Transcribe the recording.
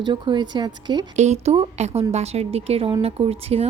সুযোগ হয়েছে আজকে। এই তো এখন বাসার দিকে রওনা করছিলাম।